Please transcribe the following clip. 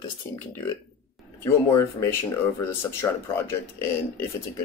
This team can do it. If you want more information over the Substratum project and if it's a good